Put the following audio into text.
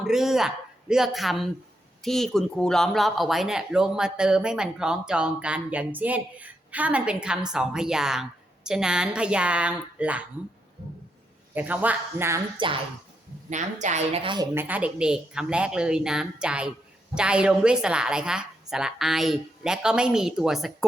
เลือกคำที่คุณครูล้อมรอบเอาไว้เนี่ยลงมาเติมให้มันคล้องจองกันอย่างเช่น ถ้ามันเป็นคำสองพยางค์ฉะนั้นพยางค์หลัง อย่างคำว่าน้ำใจ น้ำใจนะคะ เห็นไหมคะเด็กๆคำแรกเลยน้ำใจ ใจลงด้วยสระอะไรคะสระไอ และก็ไม่มีตัวสะก